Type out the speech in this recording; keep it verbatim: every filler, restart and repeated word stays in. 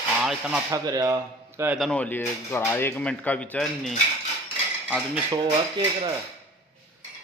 हाँ इतना थक रहा, कै दिन हो लिए घर एक मिनट का भी चैन नहीं। आदमी सो है के करे।